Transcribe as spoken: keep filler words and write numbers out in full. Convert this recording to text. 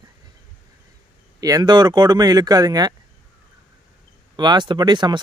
எந்த ஒரு கோடுமே இழுக்காதுங்க. வாஸ்துப்படி சம.